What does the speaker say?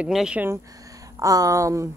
Ignition.